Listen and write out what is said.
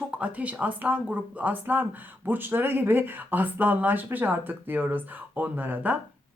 Çok ateş aslan grup, aslan burçları gibi aslanlaşmış artık diyoruz onlara da.